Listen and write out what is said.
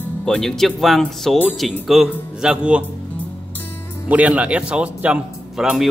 Của những chiếc vang số chỉnh cơ Jaguar, model là S600 Premium.